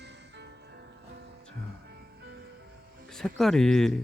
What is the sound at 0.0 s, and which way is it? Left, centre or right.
Music, right.